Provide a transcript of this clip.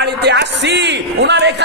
বাড়িতে আসছি, ওনার এখানে।